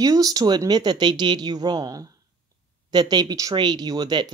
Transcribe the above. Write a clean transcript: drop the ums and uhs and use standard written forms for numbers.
Refuse to admit that they did you wrong, that they betrayed you, or that